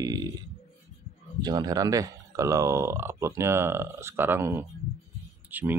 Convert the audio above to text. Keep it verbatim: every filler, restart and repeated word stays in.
Jangan heran deh kalau uploadnya sekarang seminggu.